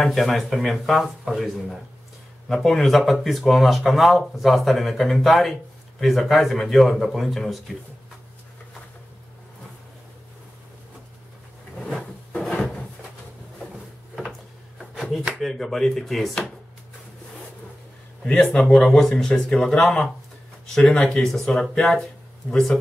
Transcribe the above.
Гарантия на инструмент Hanf пожизненная. Напомню, за подписку на наш канал, за оставленный комментарий, при заказе мы делаем дополнительную скидку. И теперь габариты кейса. Вес набора 8,6 кг, ширина кейса 45, высота